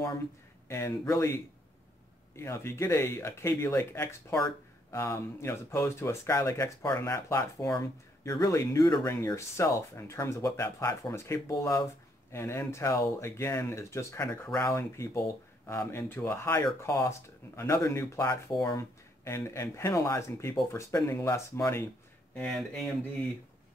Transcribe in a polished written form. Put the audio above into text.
And really, you know, if you get a Kaby Lake X part, you know, as opposed to a Skylake X part on that platform, you're really neutering yourself in terms of what that platform is capable of. And Intel, again, is just kind of corralling people into a higher cost, another new platform, and penalizing people for spending less money. And AMD